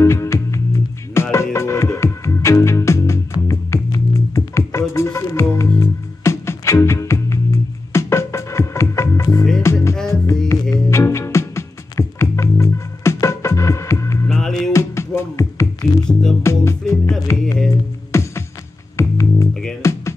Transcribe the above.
Nollywood produce the most film every year. Nollywood produce the most film every year. Again.